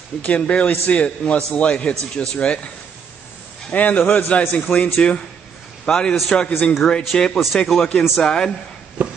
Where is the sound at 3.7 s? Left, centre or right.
Left.